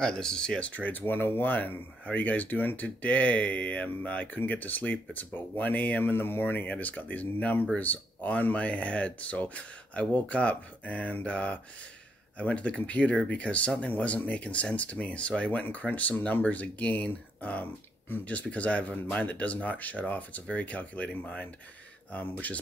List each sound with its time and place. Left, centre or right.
0.0 s speech: centre